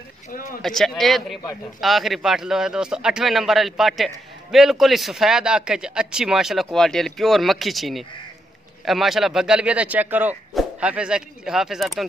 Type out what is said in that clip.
अच्छा, ये आखिरी पठ लो है दोस्तों, 8वें नंबर वाली पठ, बिल्कुल ही सफेद अख च, अच्छी माशाल्लाह क्वालिटी वाली प्योर मक्खी चीनी। माशाल्लाह बगल भी है, चेक करो। हाफिज़।